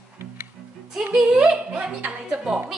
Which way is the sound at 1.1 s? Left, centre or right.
Centre.